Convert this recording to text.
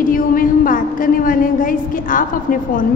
Video में हम बात करने वाले हैं गाइस कि आप अपने फ़ोन।